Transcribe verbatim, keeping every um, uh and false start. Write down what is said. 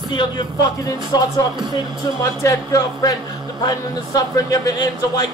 Steal your fucking insides so I can feed them to my dead girlfriend. The pain and the suffering never ends. Awake.